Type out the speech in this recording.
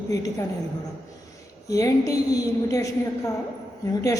పీఠిక అనేది కూడా. ఏంటి ఈ ఇన్విటేషన్ యొక్క ఇన్విటేషన్?